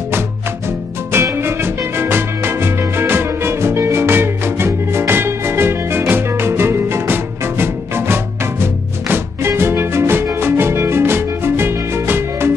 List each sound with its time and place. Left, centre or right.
1.1 s music: right